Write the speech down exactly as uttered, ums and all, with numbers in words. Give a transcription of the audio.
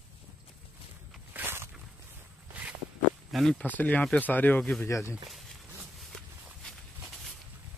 यानी फसल यहाँ पे सारी होगी भैया जी।